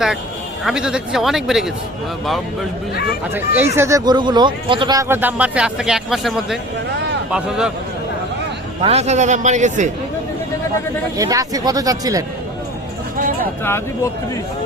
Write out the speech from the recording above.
আমি তো দেখছি অনেক বেড়ে গেছে। আচ্ছা, এই সাইজের গরুগুলো কত টাকা করে দাম বাড়ছে আজ থেকে এক মাসের মধ্যে? 5,000। 5,000 দাম বাড়ে গেছে। এটা আজকে কত যাচ্ছিলেন? 32।